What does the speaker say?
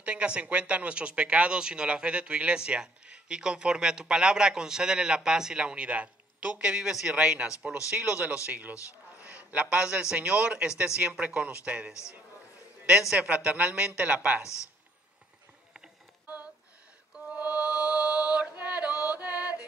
Tengas en cuenta nuestros pecados, sino la fe de tu iglesia, y conforme a tu palabra concédele la paz y la unidad. Tú que vives y reinas por los siglos de los siglos. La paz del Señor esté siempre con ustedes. Dense fraternalmente la paz. Cordero de